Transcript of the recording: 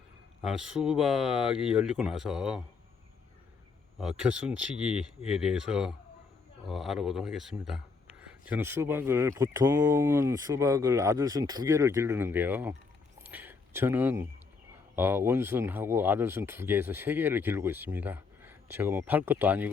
수박이 열리고 나서 겨순치기에 대해서 알아보도록 하겠습니다. 저는 수박을 보통은 수박을 아들순 두 개를 기르는데요. 저는 원순하고 아들순 두 개에서 세 개를 기르고 있습니다. 제가 뭐 팔 것도 아니고.